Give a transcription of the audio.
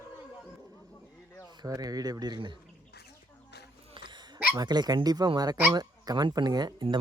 பாருங்க வீடு எப்படி இருக்குன்னு. மக்களே கண்டிப்பாக மறக்காமல் கமெண்ட் பண்ணுங்கள். இந்த.